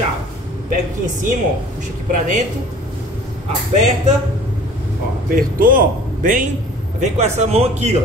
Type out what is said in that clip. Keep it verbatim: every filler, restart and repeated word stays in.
Pega aqui em cima, ó, puxa aqui pra dentro, aperta, ó, apertou, ó, bem, vem com essa mão aqui, galera.